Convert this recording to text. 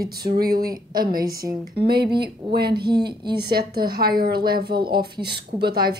It's really amazing. Maybe when he is at a higher level of his scuba dive